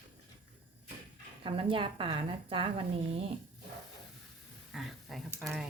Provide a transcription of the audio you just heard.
ทำน้ำยาป่านะจ๊ะวันนี้ อ่ะ ใส่เข้าไป